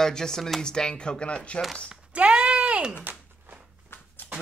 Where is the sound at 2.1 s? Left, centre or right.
Right.